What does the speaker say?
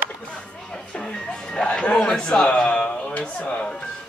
Oh, massage. Oh, massage.